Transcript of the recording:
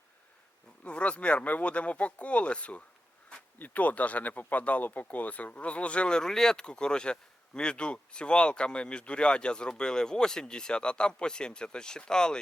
Ну, в розмір ми водимо по колесу. І то навіть не попадало по колесу. Розложили рулетку, коротше, між сівалками, міждуряддя зробили 80, а там по 70. Отсчитали.